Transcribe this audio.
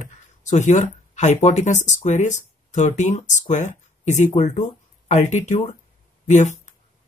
So here hypotenuse square is 13 square is equal to altitude. We have